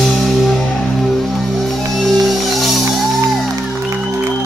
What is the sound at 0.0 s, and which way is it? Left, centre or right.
Music, centre.